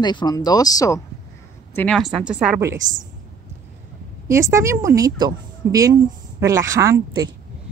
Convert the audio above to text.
Y frondoso. Tiene bastantes árboles. Y está bien bonito, bien relajante.